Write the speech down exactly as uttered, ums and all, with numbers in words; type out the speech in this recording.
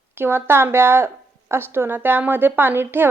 किंवा तांब्या असतो ना, त्यामध्ये पाणी ठेवायचं.